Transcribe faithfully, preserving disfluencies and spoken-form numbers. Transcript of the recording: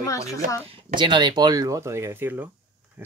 Disponible. Más, jaja. Lleno de polvo, todo hay que decirlo.